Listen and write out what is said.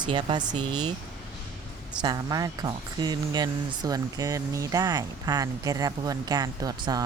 เสียภาษี สามารถขอคืนเงินส่วนเกินนี้ได้ผ่านกระบวนการตรวจสอบ